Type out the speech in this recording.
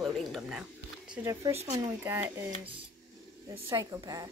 Loading them now. So the first one we got is the Psychopath.